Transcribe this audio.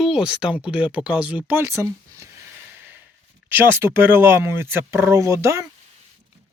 Ось там, куди я показую пальцем. Часто переламуються провода.